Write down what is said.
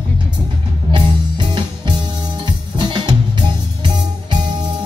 (no speech)